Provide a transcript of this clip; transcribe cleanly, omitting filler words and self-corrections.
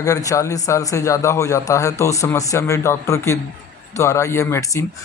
अगर 40 साल से ज़्यादा हो जाता है तो उस समस्या में डॉक्टर के द्वारा यह मेडिसिन।